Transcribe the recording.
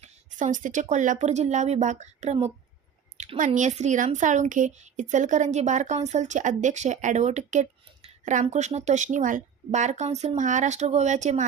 संस्थेचे कोल्हापूर जिल्हा विभाग प्रमुख माननीय श्रीराम साळुंखे, इचलकरंजी बार काउन्सिलचे अध्यक्ष advocate Ramakrishna Toshniwal, bar council Maharashtra गोव्याचे.